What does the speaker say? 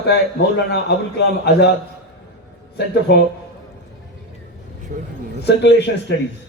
Maulana Abul Kalam Azad Centre for Central Asian Studies.